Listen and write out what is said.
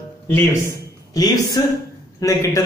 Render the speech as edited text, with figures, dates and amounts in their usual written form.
Leaves. Leaves കിട്ടുന്ന.